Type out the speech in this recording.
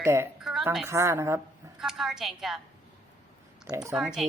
แตะตั้งค่านะครับ Kartanka. แตะสองที